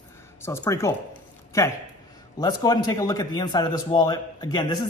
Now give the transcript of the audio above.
So it's pretty cool. Okay, let's go ahead and take a look at the inside of this wallet. Again, this is